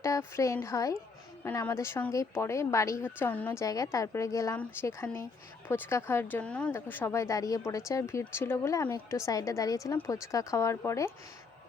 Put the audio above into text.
একটা ফ্রেন্ড হয়, মানে আমাদের সঙ্গেই পড়ে, বাড়ি হচ্ছে অন্য জায়গায়। তারপরে গেলাম সেখানে ফুচকা খাওয়ার জন্য। দেখো সবাই দাঁড়িয়ে পড়েছে, আর ভিড় ছিল বলে আমি একটু সাইডে দাঁড়িয়েছিলাম। ফুচকা খাওয়ার পরে।